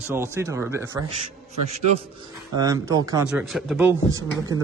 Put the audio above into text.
Sorted or a bit of fresh stuff. Door cards are acceptable. Let's have a look in the